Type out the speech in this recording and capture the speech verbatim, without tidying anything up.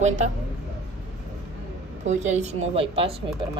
Cuenta. Pues ya hicimos bypass semipermanente.